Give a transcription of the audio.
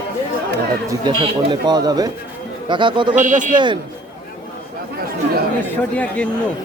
জিজ্ঞাসা করলে পাওয়া যাবে। কাকা, কত করে বেচলেন? 1900 টাকা কিনবো।